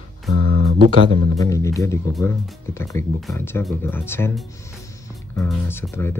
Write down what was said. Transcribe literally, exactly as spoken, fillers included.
uh, buka teman-teman. Ini dia di Google, kita klik buka aja Google AdSense. Uh, setelah itu